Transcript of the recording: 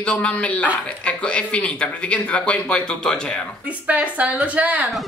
Mammellare. Ecco, è finita, praticamente da qua in poi è tutto oceano. Dispersa nell'oceano.